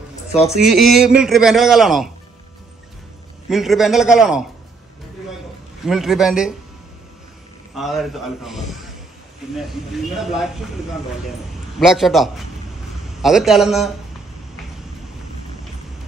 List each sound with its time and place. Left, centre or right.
0.1 s a sound: centre
0.7 s a man's voice: centre
3.4 s a man's voice: centre
5.9 s a man's voice: centre
7.7 s a man's voice: centre
11.8 s a man's voice: centre